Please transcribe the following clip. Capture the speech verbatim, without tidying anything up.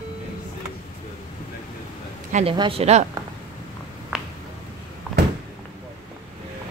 Had to hush it up.